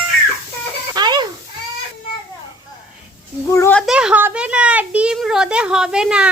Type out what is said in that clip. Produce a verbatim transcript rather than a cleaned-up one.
আরে রোদে হবে না, ডিম রোদে হবে না।